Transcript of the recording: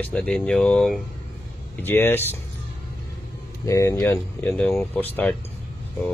Na din yung EGS. Then yan yung post start. So,